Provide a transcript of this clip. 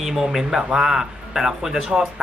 มี moment แบบว่าแต่ละคนจะชอบ